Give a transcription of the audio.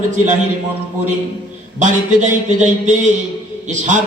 লাহিড়ী মনপুরি। বাড়িতে যাইতে যাইতে ইশার।